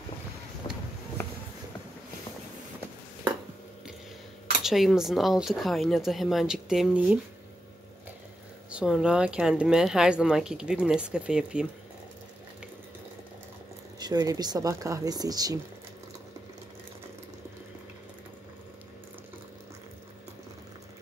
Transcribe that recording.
Çayımızın altı kaynadı. Hemencik demleyeyim. Sonra kendime her zamanki gibi bir Nescafe yapayım. Şöyle bir sabah kahvesi içeyim.